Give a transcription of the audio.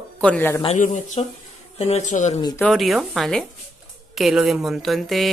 Con el armario nuestro, de nuestro dormitorio, ¿vale? Que lo desmontó entero.